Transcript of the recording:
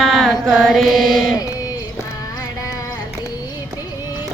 કરે. માળા લીધી.